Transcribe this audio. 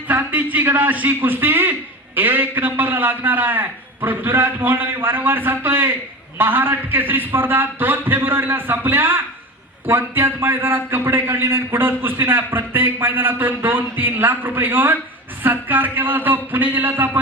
चांदीची गदा अशी कुस्ती एक नंबरला लागणार आहे. पृथ्वीराज मोहन, मी वारंवार सांगतोय, महाराष्ट्र केसरी स्पर्धा 2 फेब्रुवारीला संपल्या. कोणत्याच मैदानात कपडे काढली नाही, कुठंच कुस्ती नाही. प्रत्येक मैदानातून 2-3 लाख रुपये घेऊन सत्कार केला जातो. पुणे जिल्ह्याचा.